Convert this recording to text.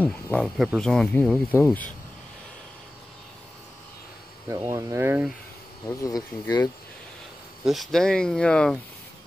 Ooh, a lot of peppers on here. Look at those. That one there. Those are looking good. This dang